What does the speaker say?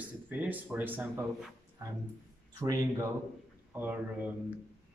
Pairs, for example, triangle or